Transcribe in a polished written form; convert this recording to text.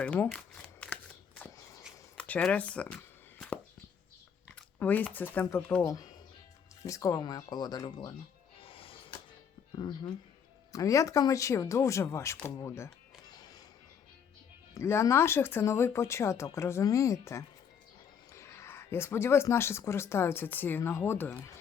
Криму через виїзд систем ППО. Військова моя колода улюблена. Угу. Дев'ятка мечів, дуже важко буде. Для наших це новий початок, розумієте? Я сподіваюсь, наші скористаються цією нагодою.